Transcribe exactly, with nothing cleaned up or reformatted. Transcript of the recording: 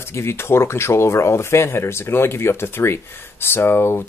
To give you total control over all the fan headers. It can only give you up to three. So.